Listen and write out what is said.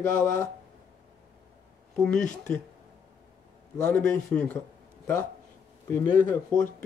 Lá pro Mister, lá no Benfica, tá? Primeiro reforço.